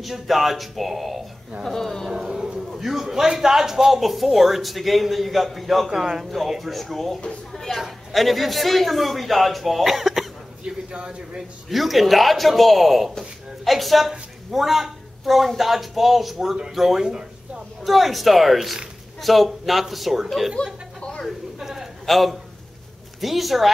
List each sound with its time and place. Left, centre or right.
0.0 s a man's voice: centre
2.2 s speech: right
2.7 s a man's voice: centre
7.5 s chatter: centre
8.1 s a man's voice: centre
10.6 s a man's voice: right
11.7 s a man's voice: centre
17.8 s a man's voice: centre
20.6 s speech: left
21.5 s a sound: centre
22.0 s a man's voice: centre